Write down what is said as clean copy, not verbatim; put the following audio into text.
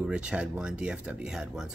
Rich had one, DFW had one.